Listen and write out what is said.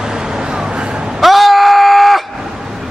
Ah!